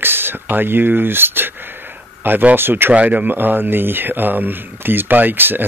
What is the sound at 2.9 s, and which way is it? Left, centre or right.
Speech, right.